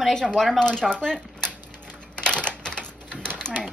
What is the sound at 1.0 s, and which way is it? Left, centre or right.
Typewriter, left.